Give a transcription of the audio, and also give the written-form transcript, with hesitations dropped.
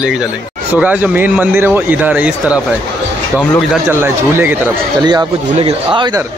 लेके चलेंगे। So guys जो मेन मंदिर है वो इधर है, इस तरफ है, तो हम लोग इधर चल रहे हैं झूले की तरफ। चलिए आपको झूले की, आओ इधर।